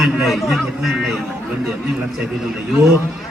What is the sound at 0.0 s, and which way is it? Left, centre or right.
A man's voice, centre.